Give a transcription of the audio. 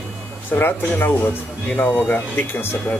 Se vratili na uvod i na ovoga Dickensa koji je.